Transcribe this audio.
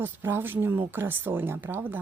По-справжньому красуня, правда?